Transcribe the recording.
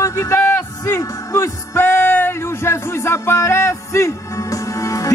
Desce, no espelho Jesus aparece.